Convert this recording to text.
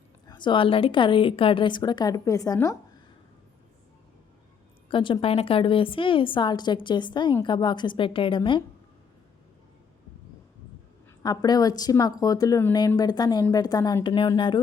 So already curd rice కూడా కలిపేసాను. కొంచెం పైన కర్డ్ వేసి సాల్ట్ చెక్ చేస్తే ఇంకా బాక్సెస్ పెట్టేయడమే. అప్పుడే వచ్చి మా కోతులు నేను పెడతా నేను పెడతాను అంటూనే ఉన్నారు.